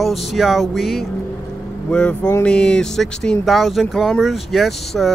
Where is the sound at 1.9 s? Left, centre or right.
Centre.